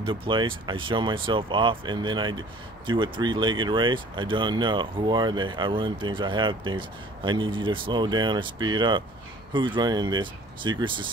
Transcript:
The place, I show myself off, and then I do a three-legged race. I don't know. Who are they? I run things. I have things. I need you to slow down or speed up. Who's running this? Secret.